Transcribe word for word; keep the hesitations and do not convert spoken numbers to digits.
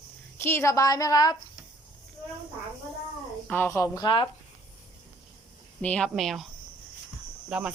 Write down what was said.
ขี้สบายไหมครับ ไม่ต้องถามก็ได้ เอาขอบคุณครับ นี่ครับแมว เรามา